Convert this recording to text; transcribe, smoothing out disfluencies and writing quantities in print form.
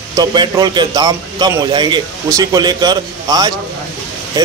तो पेट्रोल के दाम कम हो जाएंगे। उसी को लेकर आज।